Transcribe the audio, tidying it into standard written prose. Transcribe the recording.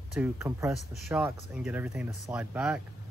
to compress the shocks and get everything to slide back.